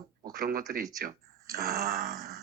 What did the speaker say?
뭐 그런 것들이 있죠. 아.